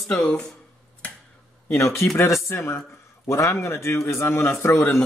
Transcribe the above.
Stove, you know, keep it at a simmer. What I'm gonna do is I'm gonna throw it in the